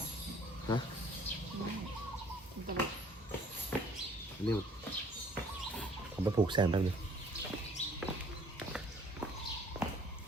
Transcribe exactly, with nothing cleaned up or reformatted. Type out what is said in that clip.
ฮะ ไม่ ตลก อันนี้มัน ผมไปผูกแซมแป๊บนึง